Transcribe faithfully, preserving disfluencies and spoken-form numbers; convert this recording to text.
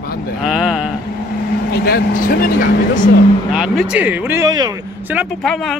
맞네. 아, 아니, 내가 처음에는 안 믿었어. 안 믿지. 우리 여기 신한풍 파마.